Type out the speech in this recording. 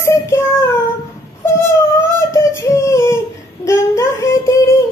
क्या हो तुझे, गंगा है तेरी।